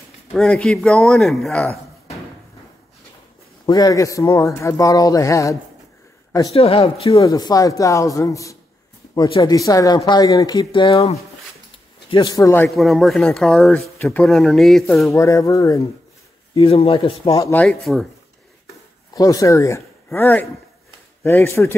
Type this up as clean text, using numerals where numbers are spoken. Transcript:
We're going to keep going, and we got to get some more. I bought all they had. I still have two of the 5000s, which I decided I'm probably going to keep them just for like when I'm working on cars to put underneath or whatever, and use them like a spotlight for close area. All right. Thanks for tuning.